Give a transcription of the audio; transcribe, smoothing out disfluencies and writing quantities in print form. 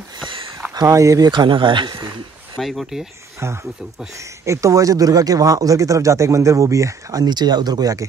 हाँ ये भी है, खाना खाया। माई कोठी है। हाँ। ऊपर। एक तो वो है जो दुर्गा के वहाँ उधर की तरफ जाते हैं एक मंदिर, वो भी है, और नीचे या उधर को जाके।